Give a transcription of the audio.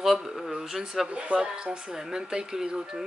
Robe, je ne sais pas pourquoi, pourtant c'est la même taille que les autres.